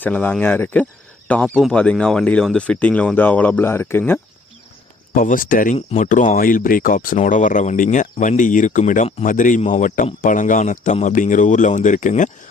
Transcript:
தாங்க இருக்குது. டாப்பும் பார்த்தீங்கன்னா வண்டியில் வந்து ஃபிட்டிங்கில் வந்து அவைலபிளாக இருக்குங்க. பவர் ஸ்டேரிங் மற்றும் ஆயில் பிரேக் ஆப்ஷனோட வர்ற வண்டிங்க. வண்டி இருக்கும் இடம் மதுரை மாவட்டம் பழங்காநத்தம் அப்படிங்கிற ஊரில் வந்து இருக்குங்க.